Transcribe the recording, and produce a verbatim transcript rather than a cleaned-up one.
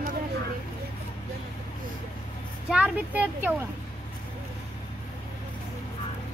चार बित्ते एक केवळा.